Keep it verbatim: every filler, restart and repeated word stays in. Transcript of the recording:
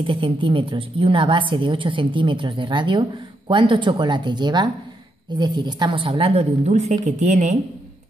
Centímetros y una base de ocho centímetros de radio, ¿cuánto chocolate lleva? Es decir, estamos hablando de un dulce que tiene